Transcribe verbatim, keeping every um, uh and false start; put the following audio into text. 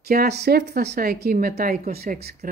Και ας έφτασα εκεί μετά είκοσι έξι.